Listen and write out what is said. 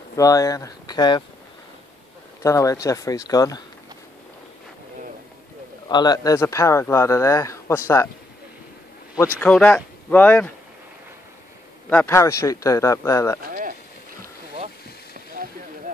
Ryan, Kev. Don't know where Jeffrey's gone. Oh look, there's a paraglider there. What's that? What do you call that, Ryan? That parachute dude up there, look. Oh, yeah.